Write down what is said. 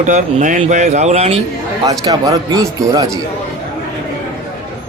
Reporter Nayanbhai Ravrani, Aajka Bharat news, Dhoraji.